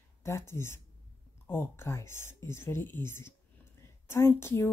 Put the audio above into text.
That is all, guys. It's very easy. Thank you.